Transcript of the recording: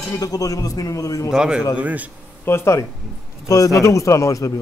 Mi tako dođemo da snimimo, da vidimo šta se radi. Da vidiš. To je stari. To je na drugu stranu ovo što je bio.